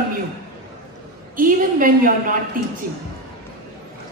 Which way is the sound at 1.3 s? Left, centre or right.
Right.